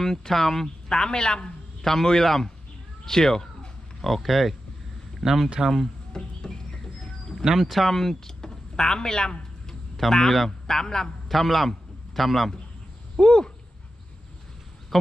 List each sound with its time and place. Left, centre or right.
0.0 s a man's voice: centre
4.0 s speech: centre
6.1 s a sound: centre
7.4 s speech: centre
10.1 s a man's voice: centre
11.2 s a man's voice: centre
13.2 s speech: centre